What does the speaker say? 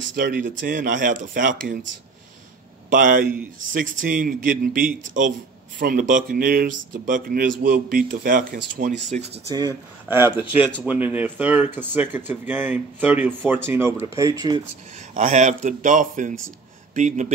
30-10. I have the Falcons by 16 getting beat over from the Buccaneers. The Buccaneers will beat the Falcons 26-10. I have the Jets winning their third consecutive game, 30-14 over the Patriots. I have the Dolphins beating the